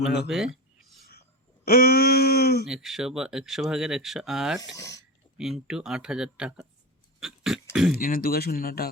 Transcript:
হবে 100 বা 100 ভাগের 108 ইন্টু 8,000 টাকা। এনে দুগা শূন্য টাকা।